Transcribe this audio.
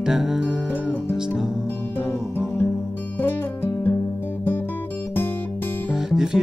Down this low no more. If you